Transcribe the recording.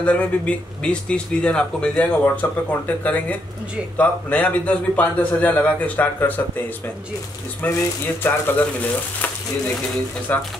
अंदर में भी 20-30 डिजाइन आपको मिल जाएगा। व्हाट्सएप पे कांटेक्ट करेंगे जी तो आप नया बिजनेस भी 5-10 हजार लगा के स्टार्ट कर सकते हैं इसमें। जी। इसमें भी ये 4 कलर मिलेगा। ये देखिए, ये ऐसा।